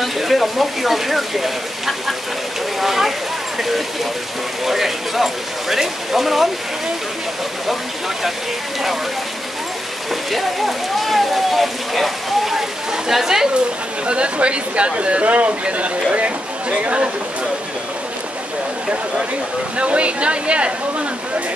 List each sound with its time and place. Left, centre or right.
0.0 s speech: centre
10.3 s speech: centre
14.0 s a woman's voice: right
19.8 s a woman's voice: right